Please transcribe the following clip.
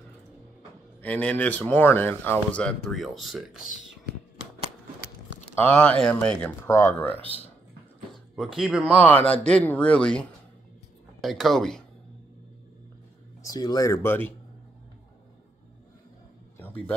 And then this morning, I was at 306. I am making progress. But keep in mind, I didn't really... Hey, Kobe. See you later, buddy. I'll be back.